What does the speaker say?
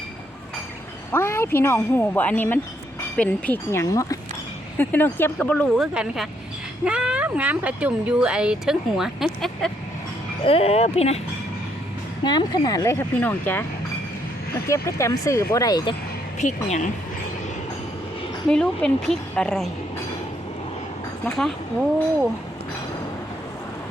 ว้ายพี่น้องหูบ่อันนี้มันเป็นพริกหยังเนาะ น้องเจี๊ยบก็บ่รู้คือกันค่ะ งามงามค่ะจุ่มอยู่ไอ้เทิงหัว เออพี่นะ งามขนาดเลยค่ะพี่น้องจ๋า น้องเจี๊ยบก็จำสื่อบ่ได้จะพริกหยัง ไม่รู้เป็นพริกอะไร นะคะโอ้